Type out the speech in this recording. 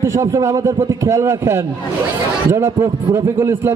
সবসময় আমাদের প্রতি খেয়াল রাখেন। জনাব রফিকুল ইসলাম।